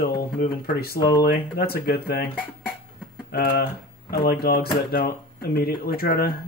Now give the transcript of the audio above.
Still moving pretty slowly. That's a good thing. I like dogs that don't immediately try to